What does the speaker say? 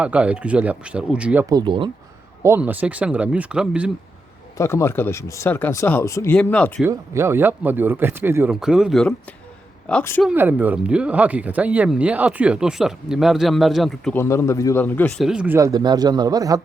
Gayet güzel yapmışlar. Ucu yapıldı onun. 10'la 80 gram 100 gram bizim takım arkadaşımız Serkan sağ olsun yemli atıyor. Ya yapma diyorum, etme diyorum, kırılır diyorum. Aksiyon vermiyorum diyor. Hakikaten yemliğe atıyor. Dostlar, mercan mercan tuttuk. Onların da videolarını gösteririz. Güzel de mercanlar var. Hatta